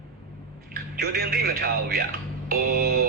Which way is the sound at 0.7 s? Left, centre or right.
Right.